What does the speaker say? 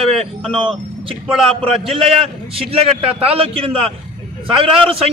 ಅನ್ನೋ ಚಿಕ್ಕಬಳ್ಳಾಪುರ ಜಿಲ್ಲೆಯ ಶಿಡ್ಲಘಟ್ಟ ತಾಲೂಕಿನಿಂದ ಸಾವಿರಾರು ಸಂಖ್ಯೆ.